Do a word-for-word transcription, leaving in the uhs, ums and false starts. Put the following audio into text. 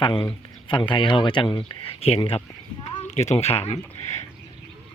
ฝั่งฝั่งไทยเราก็จังเห็นครับ อยู่ตรงขาม